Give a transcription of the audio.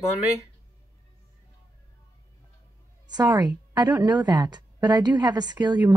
On me? Sorry, I don't know that, but I do have a skill you